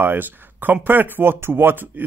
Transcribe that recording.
Compared to what